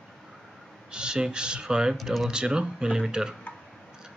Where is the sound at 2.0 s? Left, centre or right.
Centre.